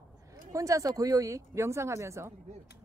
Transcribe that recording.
혼자서 고요히 명상하면서.